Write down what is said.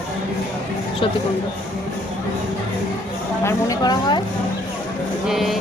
সতীকুণ্ড। আর মনে করা হয় যে